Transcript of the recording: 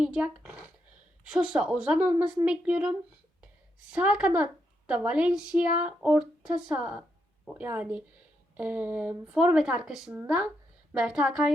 Oynayacak. Sosa Ozan olmasını bekliyorum. Sağ kanatta Valencia, orta sağ yani forvet arkasında Mert Hakan.